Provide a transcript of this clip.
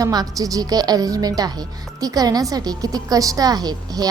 मागची जी काही अरेंजमेंट आहे ती करण्यासाठी किती कष्ट आहेत हे.